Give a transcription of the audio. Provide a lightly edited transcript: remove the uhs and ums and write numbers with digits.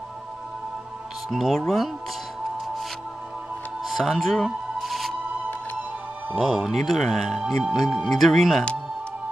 Snorunt? Sandro? Whoa, Nidorina.